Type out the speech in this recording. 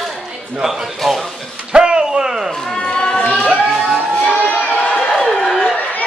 No. Oh. Talon!